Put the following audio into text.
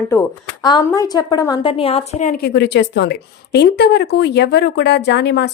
అంటూ ఆ అమ్మాయి చెప్పడం అందరినీ ఆశ్చర్యానికి గురి చేస్తోంది. ఇంతవరకు ఎవరు కూడా జానీ మాస్టర్.